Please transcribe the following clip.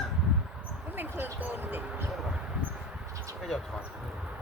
มันเป็นเครื่องโตนติ ก็จะถอด